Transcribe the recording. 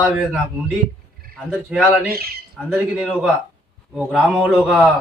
నాకు ఉండి అందరు చేయాలని అందరికీ నేను ఒక గ్రామంలో ఒక.